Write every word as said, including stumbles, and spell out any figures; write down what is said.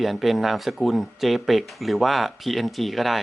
ปลี่ยนเป็นนามสกุล JPEG หรือว่า PNG ก็ได้